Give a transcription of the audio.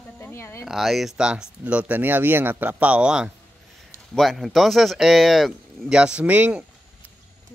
Ahí está, lo tenía bien atrapado, ¿ah? Bueno, entonces, Yasmín.